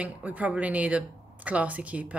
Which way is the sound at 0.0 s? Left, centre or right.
Right.